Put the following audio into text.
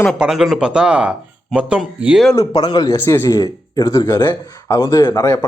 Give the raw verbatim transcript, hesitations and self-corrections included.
படங்கள்னு பார்த்தா மொத்தம் ஏழு படங்கள் எஸ்ஏசி எடுத்திருக்காரு. அது வந்து நிறைய.